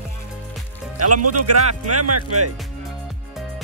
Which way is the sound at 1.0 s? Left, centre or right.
Right.